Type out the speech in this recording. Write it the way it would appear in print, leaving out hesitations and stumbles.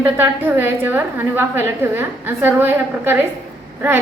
ताट ठेवूया याच्यावर आणि वाफायला ठेवूया आणि सर्व ह्या प्रकारे राहायला.